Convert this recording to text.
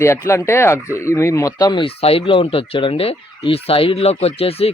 ఎట్లా అంటే మొత్తం ఈ సైడ్లో ఉంటుంది చూడండి. ఈ సైడ్లోకి వచ్చేసి.